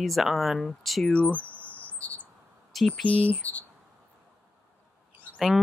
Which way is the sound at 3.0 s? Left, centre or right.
Left.